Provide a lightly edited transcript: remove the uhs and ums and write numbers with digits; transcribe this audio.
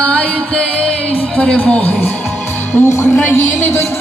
День перемоги України донька.